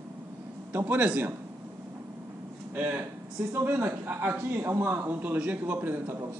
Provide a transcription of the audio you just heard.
Então, por exemplo, vocês estão vendo aqui, aqui é uma ontologia que eu vou apresentar para vocês.